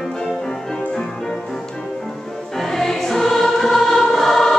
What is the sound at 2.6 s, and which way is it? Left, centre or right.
Music, centre.